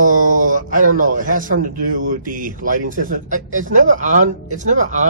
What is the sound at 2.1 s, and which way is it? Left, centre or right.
A man's voice, right.